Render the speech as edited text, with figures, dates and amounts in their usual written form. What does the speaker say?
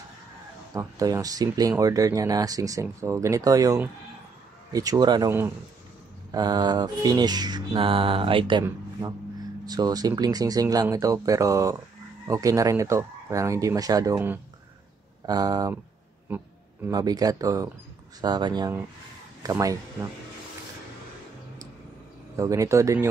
No, ito yung simpleng order niya na singsing. So ganito yung itsura ng finish na item, no? So simpleng singsing lang ito pero okay na rin ito. Pero hindi masyadong mabigat o sa kanyang kamay, no? So ganito din yung